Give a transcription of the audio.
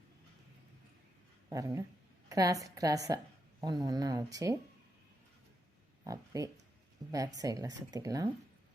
பாருங்கள், கிராஸ் கிராஸாக ஒன்று ஒன்றா வச்சு அப்படியே பேக் சைடில் சுற்றிக்கலாம்.